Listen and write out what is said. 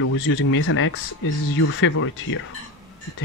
With using MethaneX is your favorite here. It